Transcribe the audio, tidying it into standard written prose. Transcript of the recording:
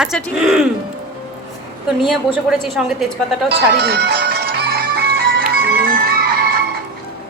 আচ্ছা ঠিক, তো নিয়ে বসে পড়েছি, সঙ্গে তেজপাতাটাও ছাড়িনি।